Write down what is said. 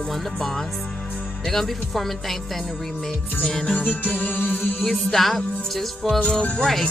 One the Boss. They're gonna be performing Thang Thang the remix, and we stopped just for a little break.